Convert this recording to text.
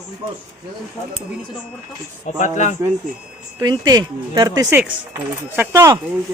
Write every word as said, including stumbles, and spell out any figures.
Opat lang. twenty. twenty, thirty-six. Sakto.